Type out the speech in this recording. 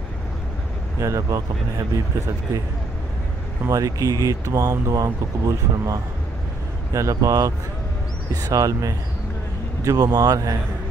या अल्लाह पाक अपने हबीब के सदक़े हमारी की गई तमाम दुआओं को कबूल फरमा। या अल्लाह पाक इस साल में जो बीमार हैं।